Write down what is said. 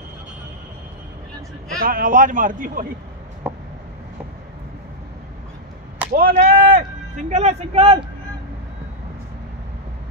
आवाज मारती हो भाई। बोले सिंगल है सिंगल।